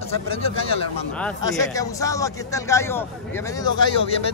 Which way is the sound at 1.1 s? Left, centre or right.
Centre.